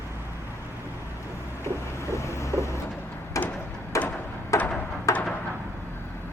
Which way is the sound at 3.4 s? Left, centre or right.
Left.